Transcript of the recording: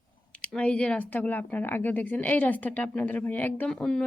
এই যে রাস্তাগুলো আপনারা আগে দেখছেন, এই রাস্তাটা আপনাদের ভাইয়া একদম অন্য।